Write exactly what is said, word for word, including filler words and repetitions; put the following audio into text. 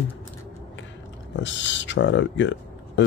Let's try to get